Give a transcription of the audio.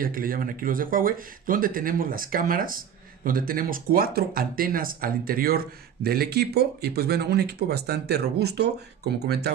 Que le llaman aquí los de Huawei, donde tenemos las cámaras, donde tenemos cuatro antenas al interior del equipo y pues bueno, un equipo bastante robusto, como comentaba.